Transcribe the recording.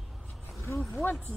Ну вот.